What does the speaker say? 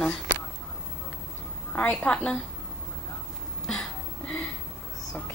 All right, partner. So.